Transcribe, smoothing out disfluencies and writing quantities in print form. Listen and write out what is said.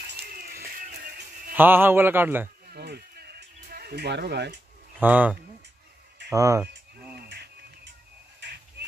हाँ हाँ, वो वाला काट ले। तुम बाहर में। हाँ हाँ।